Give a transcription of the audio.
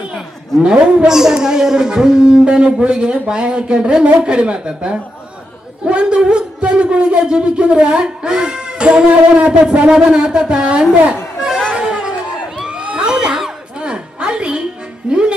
ನೋವು ಬಂದಾಗ ಎರಡು ಗುಂಡನ ಗುಳಿಗೆ ಬಾಯ ಹಾಕೊಂಡ್ರೆ ನೋವು ಕಡಿಮೆ ಆತತ. ಒಂದು ಉದ್ದನ ಗುಳಿಗೆ ಜಿಬಿಕಿದ್ರ ಸಮಾಧಾನ ಆತತ್, ಸಮಾಧಾನ ಆತತ ಅಂದೆ. ಹೌದಾ? ಅಲ್ರಿ, ನೀವು.